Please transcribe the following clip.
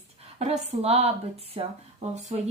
Розслабитися в своїй.